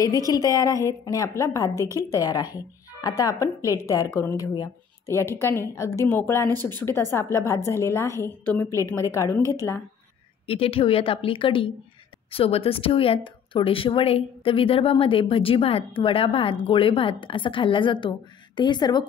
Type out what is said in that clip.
ते देखील तयार आहेत आणि आपला भात देखील तयार आहे. आता आपण प्लेट तयार करून घेऊया. तर या ठिकाणी अगदी मोकळा आणि सुटसुटीत असा आपला भात झालेला आहे, तो मी प्लेटमध्ये काढून घेतला. इथे ठेवूयात आपली कढी, सोबतच ठेवूयात थोडेसे वडे. तर विदर्भामध्ये भजी भात, वडा भात, गोळे भात असा खाल्ला जातो. तर हे सर्व.